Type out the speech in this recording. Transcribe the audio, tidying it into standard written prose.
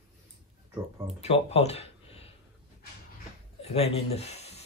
Drop pod. Drop pod. Then in the